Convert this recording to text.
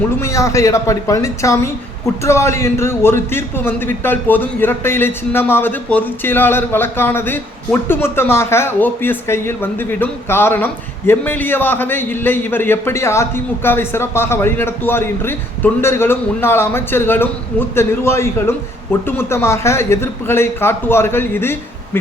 முழுமையாக எடப்பாடி பழனிசாமி குற்றவாளி என்று ஒரு தீர்ப்பு வந்துவிட்டால் போதும், இரட்டை இலை சின்னமாவது பொதுச் செயலாளர் வழக்கானது ஒட்டுமொத்தமாக ஓபிஎஸ் கையில் வந்துவிடும். காரணம், எம்எல்ஏவாகவே இல்லை, இவர் எப்படி அதிமுகவை சிறப்பாக வழிநடத்துவார் என்று தொண்டர்களும் முன்னாள் அமைச்சர்களும் மூத்த நிர்வாகிகளும் ஒட்டுமொத்தமாக எதிர்ப்புகளை காட்டுவார்கள். இது.